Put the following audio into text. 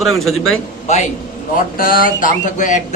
রাখবেন সজীব ভাই? ভাই, নটটা দাম থাকবে।